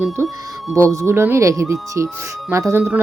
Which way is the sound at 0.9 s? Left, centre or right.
Right.